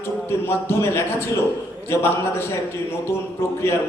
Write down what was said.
চুক্তির মাধ্যমে লেখা ছিল যে বাংলাদেশে একটি নতুন প্রক্রিয়ার।